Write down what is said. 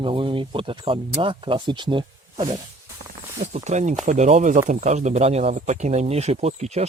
Małymi płoteczkami na klasyczny feeder. Jest to trening feederowy, zatem każde branie nawet takiej najmniejszej płotki cieszy.